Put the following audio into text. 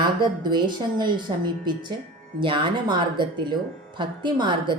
രാഗദ്വേഷങ്ങൾ ശമിപ്പിച്ച് ജ്ഞാനമാർഗത്തിലോ ഭക്തിമാർഗത്തിലോ.